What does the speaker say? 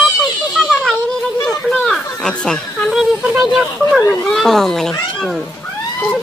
35,000 लायो बेबायदि दख'नाया। आচ্ছা। ओमफ्राय बेफोरबायदियाव खमाव मोनबाय। खमाव मोनो।